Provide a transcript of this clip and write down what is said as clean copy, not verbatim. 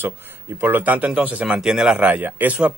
Y por lo tanto entonces se mantiene la raya. Eso.